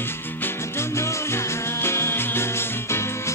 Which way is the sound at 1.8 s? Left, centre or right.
Left.